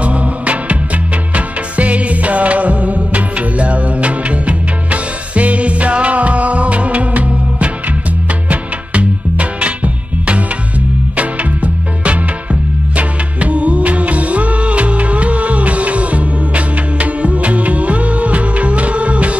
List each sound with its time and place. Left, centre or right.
0.0 s music: right
11.1 s music: right